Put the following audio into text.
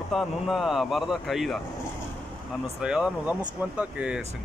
Una barda caída. A nuestra llegada nos damos cuenta que se